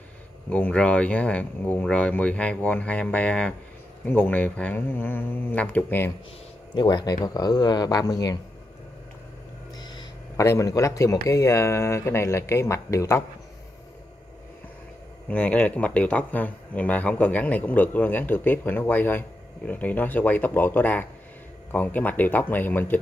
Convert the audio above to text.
Nguồn rời nhé bạn, nguồn rời 12V 2 A. Cái nguồn này khoảng 50.000, cái quạt này khoảng cỡ 30.000. Ở đây mình có lắp thêm một cái này là cái mạch điều tốc. Này, cái này là cái mạch điều tốc ha, nhưng mà không cần gắn này cũng được, gắn trực tiếp rồi nó quay thôi, thì nó sẽ quay tốc độ tối đa. Còn cái mạch điều tốc này thì mình chỉnh.